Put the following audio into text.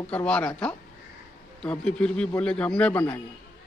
करवा रहा था, तो अभी फिर भी बोले कि हम नहीं बनाएंगे।